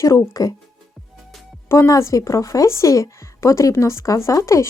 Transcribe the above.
Руки. По назві професії потрібно сказати,